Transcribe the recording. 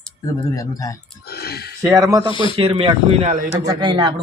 એ તો બધું વહેલું થાય. શહેરમાં તો કોઈ શેર મેઠું ના લે. અને ચકાઈ આપણું.